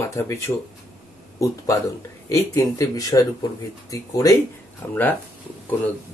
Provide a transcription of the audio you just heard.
মাথাপিছু উৎপাদন, এই তিনটে বিষয়ের উপর ভিত্তি করেই আমরা কোনো